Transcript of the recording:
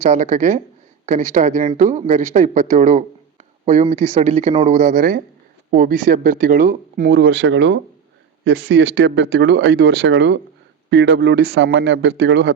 ಚಾಲಕಗೆ ಕನಿಷ್ಠ 18, ಗರಿಷ್ಠ 27. ವಯೋಮಿತಿ ಸಡಿಲಿಕೆ ನೋಡುವುದಾದರೆ, OBC ಅಭ್ಯರ್ಥಿಗಳು 3 ವರ್ಷಗಳು, SC ST ಅಭ್ಯರ್ಥಿಗಳು 5 ವರ್ಷಗಳು, PWD ಸಾಮಾನ್ಯ ಅಭ್ಯರ್ಥಿಗಳು.